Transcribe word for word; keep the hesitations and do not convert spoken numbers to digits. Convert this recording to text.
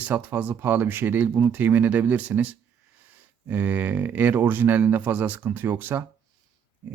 Sat fazla pahalı bir şey değil. Bunu temin edebilirsiniz. Ee, eğer orijinalinde fazla sıkıntı yoksa.